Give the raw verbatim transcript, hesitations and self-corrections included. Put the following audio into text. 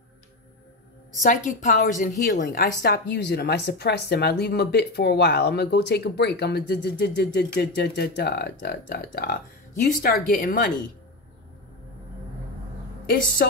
Psychic powers and healing. I stop using them. I suppress them. I leave them a bit for a while. I'm gonna go take a break. I'm gonna da da da da da da da da da da da. You start getting money. It's so